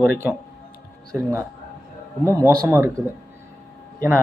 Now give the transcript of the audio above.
வரைக்கும், சரிங்களா, ரொம்ப மோசமாக இருக்குது. ஏன்னா.